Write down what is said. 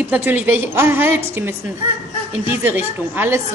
Gibt natürlich welche, oh, halt, die müssen in diese Richtung. Alles.